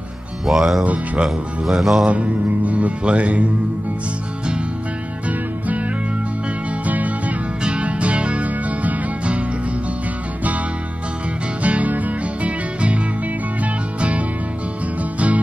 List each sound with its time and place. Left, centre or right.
0.5 s music: centre
2.0 s music: right
6.9 s music: right
11.6 s music: right